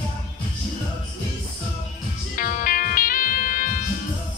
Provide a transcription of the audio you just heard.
She loves me so. She loves.